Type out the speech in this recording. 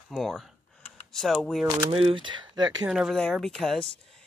More. So we removed that coon over there because